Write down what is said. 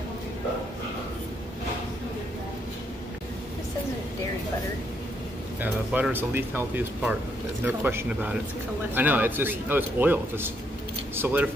This isn't dairy butter. Yeah, the butter is the least healthiest part. There's no question about it. It's cholesterol I know, it's just, no, it's oil. It's just solidified.